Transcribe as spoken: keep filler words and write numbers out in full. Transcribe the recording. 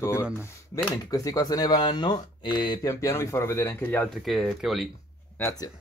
Che non... Bene, anche questi qua se ne vanno e pian piano vi farò vedere anche gli altri che, che ho lì. Grazie.